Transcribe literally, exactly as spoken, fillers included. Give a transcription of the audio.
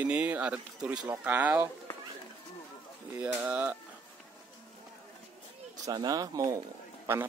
Ini ada turis lokal. Ya, sana mau panah.